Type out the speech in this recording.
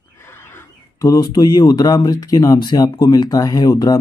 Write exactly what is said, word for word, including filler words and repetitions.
तो दोस्तों ये उदरामृत के नाम से आपको मिलता है। उदरा।